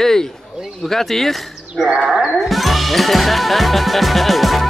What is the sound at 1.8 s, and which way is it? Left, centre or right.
Music, centre.